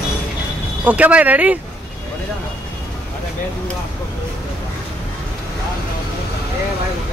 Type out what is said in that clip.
Okay भाई, ready?